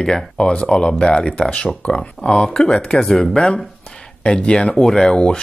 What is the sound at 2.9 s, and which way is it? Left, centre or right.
Speech, centre.